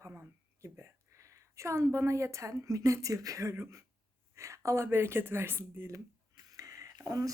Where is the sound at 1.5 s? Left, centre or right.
Right.